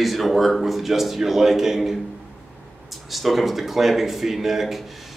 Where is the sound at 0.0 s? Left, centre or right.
Centre.